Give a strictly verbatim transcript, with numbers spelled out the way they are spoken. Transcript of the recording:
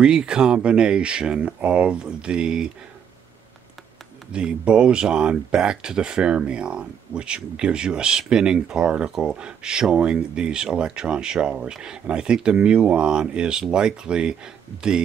Recombination of the the boson back to the fermion, which gives you a spinning particle showing these electron showers. And I think the muon is likely the